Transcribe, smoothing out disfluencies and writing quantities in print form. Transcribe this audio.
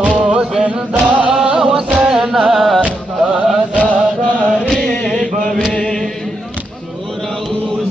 زنده حسین.